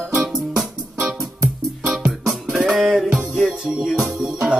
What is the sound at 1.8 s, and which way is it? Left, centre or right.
Music, centre.